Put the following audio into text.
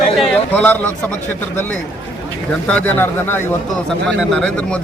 ಕೋಲಾರ ಲೋಕಸಭಾ ಕ್ಷೇತ್ರದಲ್ಲಿ ಜನತಾ ಜನಾರ್ದನ ಇವತ್ತು ಸನ್ಮಾನ್ಯ ನರೇಂದ್ರ ಮೋದಿ.